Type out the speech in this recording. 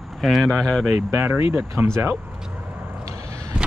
And I have a battery that comes out.